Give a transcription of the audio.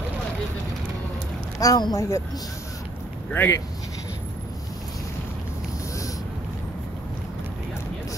I don't like it. Drag it.